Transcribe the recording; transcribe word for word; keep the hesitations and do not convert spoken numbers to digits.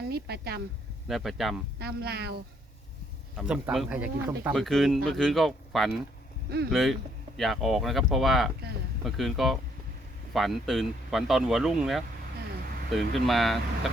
นี่ประจ ได้ประจ ำตำลาว ำ ส้มตำใครอยากกินส้มตำ เมื่อคืนเมื่อคืนก็ฝัน อืม เลยอยากออกนะครับ เพราะว่า ค่ะ เมื่อคืนก็ฝันตื่นฝันตอนหัวรุ่งแล้ว ค่ะ ตื่นขึ้นมาสัก